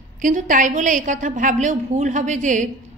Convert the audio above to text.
কিন্তু তাই বলে একথা ভাবলেও ভুল হবে যে।